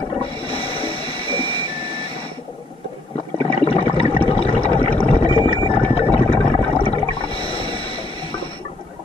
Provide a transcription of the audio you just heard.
(no speech)